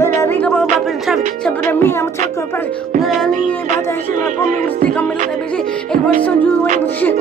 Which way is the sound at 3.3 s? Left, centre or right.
Right.